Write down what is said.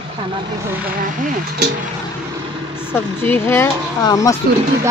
खाना भी हो गया है। सब्जी है मसूर की।